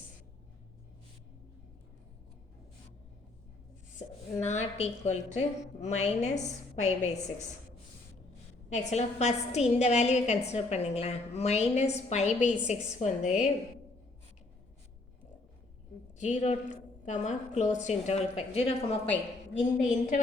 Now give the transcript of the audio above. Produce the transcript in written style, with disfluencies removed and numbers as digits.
Not equal to minus pi by 6. ஆக்சுவலாக first இந்த வேல்யூவை கன்சிடர் பண்ணுங்களேன். Minus by by six வந்து 0 comma closed interval pi, 0 comma pi இந்த இன்டர்வல்.